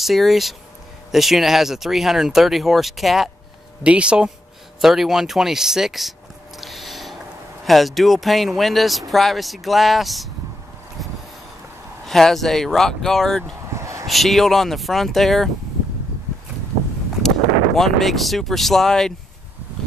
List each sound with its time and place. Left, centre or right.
0.0 s speech: centre
3.8 s speech: centre
4.8 s speech: centre
6.6 s a sound: centre
7.6 s speech: centre
12.1 s speech: centre
13.7 s a sound: right
14.0 s speech: centre
17.7 s speech: centre